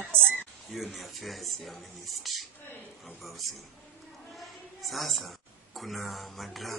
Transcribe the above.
Hiyo ni affairs ya Ministry of Housing. Sasa kuna madrama.